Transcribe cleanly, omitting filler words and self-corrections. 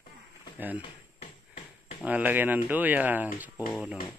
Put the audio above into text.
Yan. Malagay ng duyan sa puno.